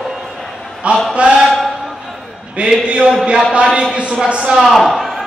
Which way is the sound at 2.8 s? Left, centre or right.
Right.